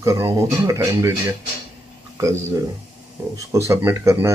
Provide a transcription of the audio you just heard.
कर रहा हूँ, थोड़ा टाइम ले लिया because उसको सबमिट करना।